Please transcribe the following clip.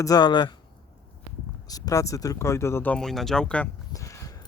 Ale z pracy tylko idę do domu i na działkę.